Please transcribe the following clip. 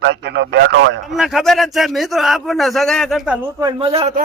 તાકીને બેઠો હોય. તમને ખબર જ છે મિત્રો, આપણને સગાયા કરતા લૂંટવાની મજા આવે.